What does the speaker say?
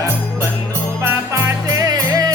बंधू बापाचे.